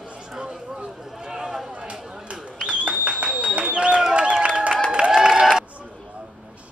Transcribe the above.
See a lot of nice.